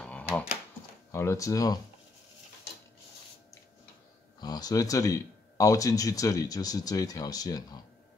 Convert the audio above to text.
哈，好了之后，啊，所以这里凹进去，这里就是这一条线哈。